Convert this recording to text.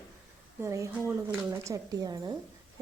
നിറയെ ഹോളുകളുള്ള ചട്ടിയാണ്.